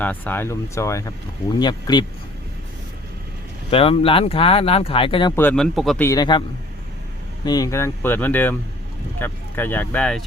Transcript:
ลาดสายลมจอยครับโอ้โหเงียบกริบ แต่ว่าร้านค้าร้านขายก็ยังเปิดเหมือนปกตินะครับ นี่ก็ยังเปิดเหมือนเดิม ครับใครอยากได้